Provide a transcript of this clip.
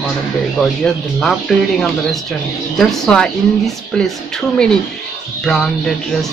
Smart and very gorgeous. They love to eating on the restaurant. That's why in this place too many branded.